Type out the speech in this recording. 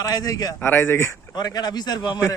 আড়াই জায়গা। আড়াই জায়গা। পরে কেডা বিচারবো আমারে?